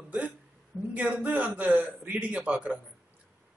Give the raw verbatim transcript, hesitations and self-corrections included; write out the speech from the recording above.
வந்து இங்க இருந்து அந்த ரீடிங்கை பாக்குறாங்க.